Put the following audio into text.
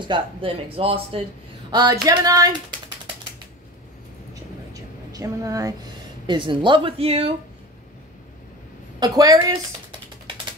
Got them exhausted. Gemini. Gemini, Gemini, Gemini is in love with you. Aquarius.